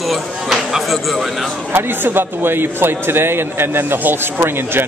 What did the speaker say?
Sore, but I feel good right now. How do you feel about the way you played today and then the whole spring in general?